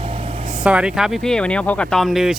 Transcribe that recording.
สวัสดีครับพี่ๆวันนี้มาพบกับตอมดือ